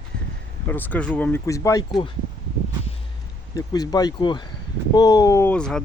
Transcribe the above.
Розкажу вам якусь байку. Якусь байку. О, згадав.